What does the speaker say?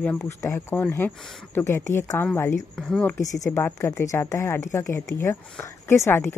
पूछता है कौन है, तो कहती है काम वाली हूँ और किसी से बात करते जाता है। राधिका कहती है किस राधिका?